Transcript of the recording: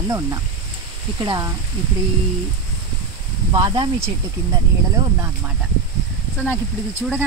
ఉన్నా. ఇక్కడ ఇప్పుడు ఈ బాదామి చెట్టు కింద నీడలో ఉన్నా అనమాట. సో నాకు ఇప్పుడు ఇది చూడగానే.